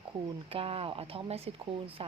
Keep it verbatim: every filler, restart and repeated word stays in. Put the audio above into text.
คูณ เก้า อะตอม acid คูณ